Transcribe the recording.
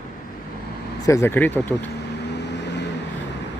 Все закрито тут.